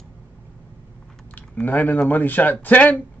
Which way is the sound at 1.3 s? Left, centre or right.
Left.